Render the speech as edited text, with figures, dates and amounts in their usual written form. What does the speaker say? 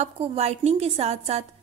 आपको वाइटनिंग के साथ साथ।